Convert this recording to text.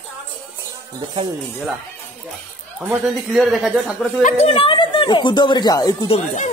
ଦେଖାଯାଉ ଯେମିତି ହେଲା, ସମସ୍ତେ ଏମିତି କ୍ଲିୟର ଦେଖାଯିବ। ଠାକୁର, ତୁ ଏ କୁଦ ଉପରେ ଠିଆ, ଏଇ କୁଦ ଉପରେ ଠିଆ।